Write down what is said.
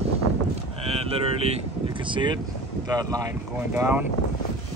And literally, you can see it, that line going down.